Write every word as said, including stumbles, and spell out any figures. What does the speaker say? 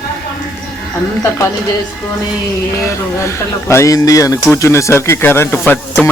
అంత పని చేసుకొని ఏడు గంటలకు అయింది అని కూర్చునేసరికి కరెంటు పట్టు.